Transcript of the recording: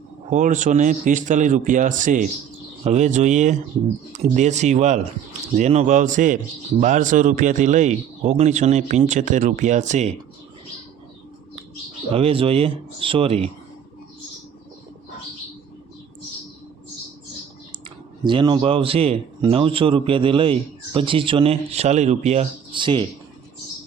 1645 રૂપિયા છે. હવે જોઈએ દેશી વાલ, જેનો ભાવ છે 1200 રૂપિયાથી લઈ 1975 રૂપિયા છે. હવે જોઈએ સોરી, જેનો ભાવ છે 900 રૂપિયાથી લઈ 2540 રૂપિયા છે.